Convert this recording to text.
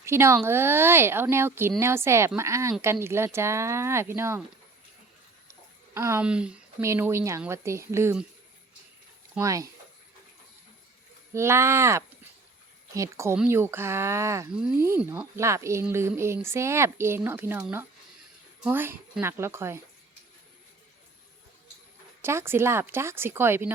พี่น้องเอ้ย เอาแนวกินแนวแซ่บมาอ้างกันอีกแล้วจ้า พี่น้อง เมนูอีหยังวะติ ลืม ห่วย ลาบเห็ดขมอยู่ค่ะ เฮ้ยเนาะ ลาบเองลืมเองแซ่บเองเนาะพี่น้องเนาะ โอ้ย หนักแล้วข่อย จักสิลาบจักสิก้อยพี่น้อง